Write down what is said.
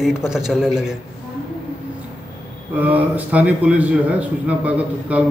ईंट पत्थर चलने लगे। स्थानीय पुलिस जो है सूचना पाकर तत्काल।